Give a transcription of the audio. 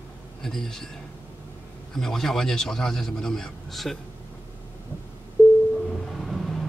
那这就是，没有，我现在完全手刹车什么都没有。是。